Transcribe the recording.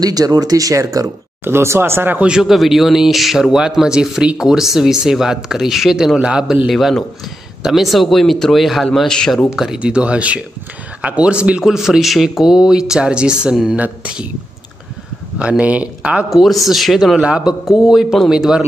જરૂરથી શેર કરો. તો દોસ્તો, આશા રાખું છું કે વિડીયોની શરૂઆતમાં જે ફ્રી કોર્સ વિશે વાત કરી છે તેનો લાભ લેવાનો તમે સૌ કોઈ મિત્રોએ હાલમાં શરૂ કરી દીધો હશે. આ કોર્સ બિલકુલ ફ્રી છે, કોઈ ચાર્જિસ નથી અને આ કોર્સ છે તેનો લાભ કોઈ પણ ઉમેદવાર.